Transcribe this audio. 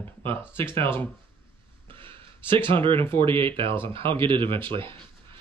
Well, 6,648,000. I'll get it eventually.